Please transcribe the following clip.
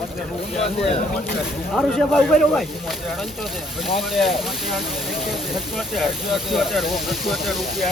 સારું છે ભાઈ, ઉભા રહો ભાઈ. 78 78 78 રૂપિયા.